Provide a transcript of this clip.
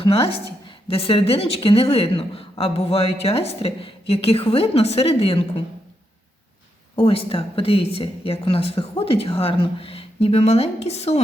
Пухнасті, де серединочки не видно, а бувають айстри, в яких видно серединку. Ось так, подивіться, як у нас виходить гарно, ніби маленькі сонечко.